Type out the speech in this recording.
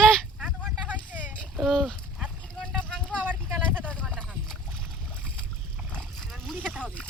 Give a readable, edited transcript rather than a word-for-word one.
7 ঘন্টা হয়েছে। ও। আর 3 ঘন্টা ভাঙবো, আবার বিকালে এসে 10 ঘন্টা ভাঙবো। এবার মুড়ি খেতে হবে।